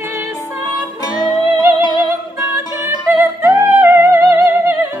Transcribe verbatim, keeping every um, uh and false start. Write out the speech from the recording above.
Esa prenda que perdí.